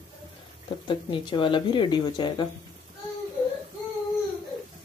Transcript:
तब तक नीचे वाला भी रेडी हो जाएगा।